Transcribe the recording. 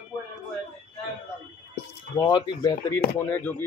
बहुत ही बेहतरीन फ़ोन है जो कि।